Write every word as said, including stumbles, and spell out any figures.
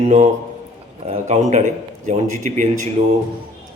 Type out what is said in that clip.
কাউন্টারে, যেমন জিটিপিএল ছিল।